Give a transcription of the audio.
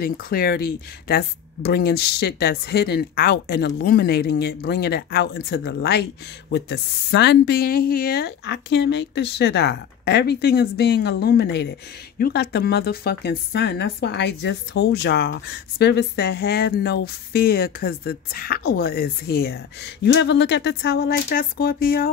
And clarity that's bringing shit that's hidden out and illuminating it, bringing it out into the light. With the sun being here, I can't make this shit up. Everything is being illuminated. You got the motherfucking sun. That's why I just told y'all. Spirit said, have no fear because the tower is here. You ever look at the tower like that, Scorpio?